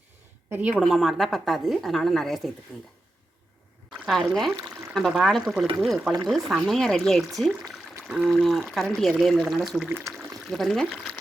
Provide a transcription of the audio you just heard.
பெரிய குடும்பமாக இருந்தால் பத்தாது, அதனால் நிறையா சேர்த்துக்குங்க. பாருங்கள், நம்ம வாழைப்பூ குழம்பு செமையாக ரெடி ஆயிடுச்சு. கரண்டி அதிலே இருந்ததுனால சுடுது. இங்கே பாருங்கள்.